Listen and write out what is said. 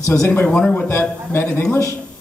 So is anybody wondering what that meant in English?